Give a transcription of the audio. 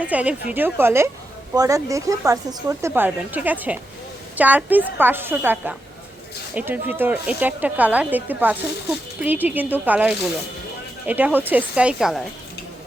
চাইলে ভিডিও কলে প্রোডাক্ট দেখে পারচেস করতে পারবেন, ঠিক আছে? 4 পিস 500 টাকা। এটার ভিতর এটা একটা কালার দেখতে পাচ্ছেন, খুব প্রিটি কিন্তু কালারগুলো। এটা হচ্ছে স্কাই কালার।